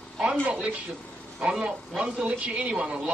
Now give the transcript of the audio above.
I'm not one to lecture anyone on.